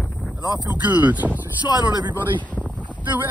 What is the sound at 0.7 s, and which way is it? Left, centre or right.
Speech, right.